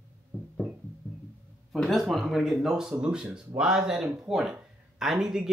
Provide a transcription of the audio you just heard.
For this one, I'm going to get no solutions. Why is that important? I need to